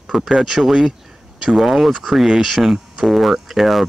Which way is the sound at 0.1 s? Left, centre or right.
Centre.